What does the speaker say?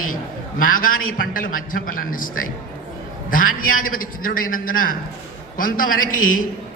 మాగాణి పంటలు మధ్య ఫలాన్ని ఇస్తాయి. ధాన్యాధిపతి చంద్రుడైనందున కొంతవరకు.